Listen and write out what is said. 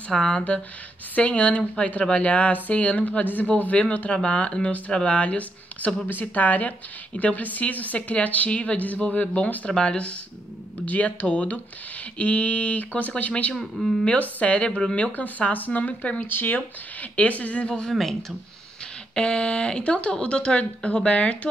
Cansada, sem ânimo para ir trabalhar, sem ânimo para desenvolver meus trabalhos. Sou publicitária, então eu preciso ser criativa, desenvolver bons trabalhos o dia todo e, consequentemente, meu cérebro, meu cansaço não me permitiam esse desenvolvimento. Então, o Dr. Roberto,